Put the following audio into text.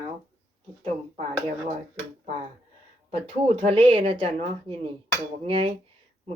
กินต้มปลาเรียบร้อยเป็นปลา ปลาทูทะเลนะจ๊ะเนาะยี่นี่ตัวบักใหญ่